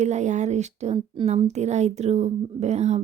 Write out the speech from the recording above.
ಇಲ್ಲ ಯಾರು ಎಷ್ಟು ಅಂತ ನಂಬ್ತೀರಾ ಇದ್ದರು.